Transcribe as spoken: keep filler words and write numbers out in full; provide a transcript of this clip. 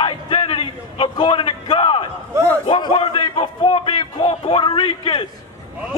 Identity according to God. What were they before being called Puerto Ricans?